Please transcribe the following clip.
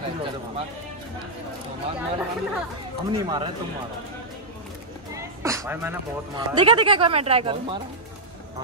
हम नहीं मार रहे, तुम मारो। भाई मैंने बहुत मारा। देखा देखा, एक बार मैं ट्राई करूँ। मारा।